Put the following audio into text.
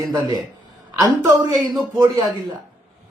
ದಿನದಲ್ಲಿ. ಅಂಥವ್ರಿಗೆ ಇನ್ನೂ ಪೋಡಿ ಆಗಿಲ್ಲ.